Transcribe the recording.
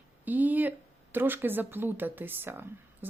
І трошки заплутатися.